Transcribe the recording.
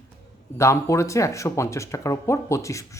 দাম পড়েছে 150 টাকার ওপর 25।